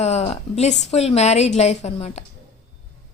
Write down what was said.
Blissful married life అనమాట.